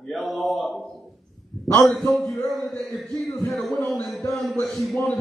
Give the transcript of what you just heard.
Yeah, Lord. I already told you earlier that if Jesus had went on and done what she wanted